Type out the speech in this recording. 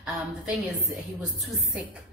The thing is, he was too sick.